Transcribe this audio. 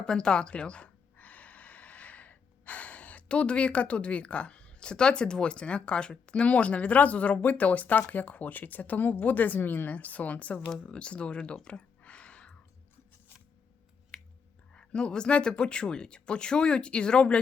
Пентаклів. Тут двійка, тут двійка. Ситуація двойственна, як кажуть. Не можна відразу зробити ось так, як хочеться. Тому буде зміни. Сонце, це дуже добре. Ну, ви знаєте, почують. Почують і зроблять.